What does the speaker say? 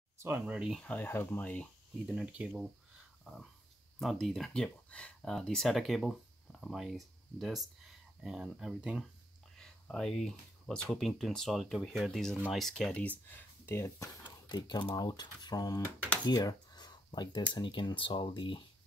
So I'm ready. I have my Ethernet cable, not the Ethernet cable, the SATA cable, my disk and everything. I was hoping to install it over here. These are nice caddies. They come out from here like this, and you can install the